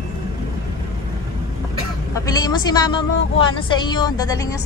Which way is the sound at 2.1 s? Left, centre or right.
Centre.